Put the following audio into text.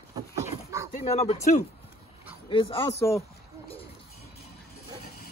Female number 2 is also.